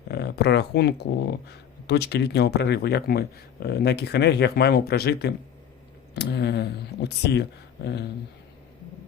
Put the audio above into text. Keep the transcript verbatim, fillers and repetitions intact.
прорахунку точки літнього прориву, як ми, на яких енергіях маємо прожити оці.